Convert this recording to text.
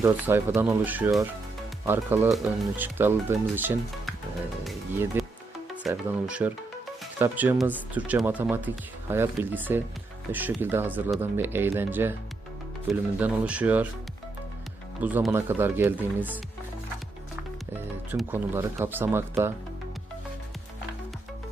4 sayfadan oluşuyor. Arkalı önlü çıktı aldığımız için 7 sayfadan oluşuyor. Kitapçığımız Türkçe, matematik, hayat bilgisi ve şu şekilde hazırladığım bir eğlence bölümünden oluşuyor. Bu zamana kadar geldiğimiz tüm konuları kapsamakta.